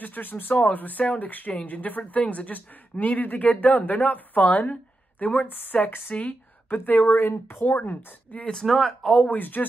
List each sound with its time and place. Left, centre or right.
0.0 s speech: left
8.6 s speech: centre
9.1 s speech: left